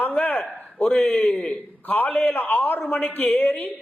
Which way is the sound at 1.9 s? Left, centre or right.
Left.